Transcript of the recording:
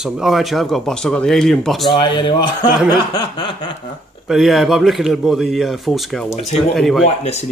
Oh, actually, I've got a bust. I've got the alien bust. Right, yeah, you are. Damn it. But yeah, but I'm looking at more the full-scale ones. I tell you what, anyway. The whiteness in